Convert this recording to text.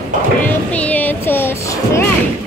Maybe it's a strike.